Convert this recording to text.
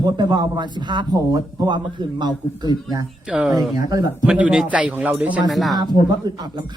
โพสต์ไปเบาๆประมาณ 15 โพสต์เพราะว่าเมื่อคืนเมากรุบกริบไง เอออ อะไรอย่างเงี้ยก็เลยแบบ มันอยู่ในใจของเราด้วยใช่ไหมล่ะ ประมาณ15โพสต์ว่าอึดอัดรำค